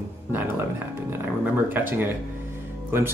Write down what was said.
9/11 happened, and I remember catching a glimpse.